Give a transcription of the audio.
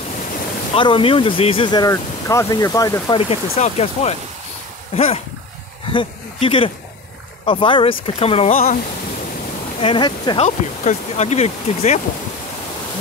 Autoimmune diseases that are causing your body to fight against itself, guess what? You get a virus coming along and to help you. Because I'll give you an example.